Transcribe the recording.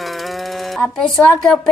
A pessoa que eu